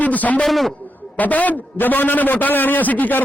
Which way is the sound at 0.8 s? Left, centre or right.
Left.